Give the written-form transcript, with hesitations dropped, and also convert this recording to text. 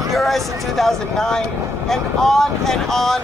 Honduras in 2009, and on and on.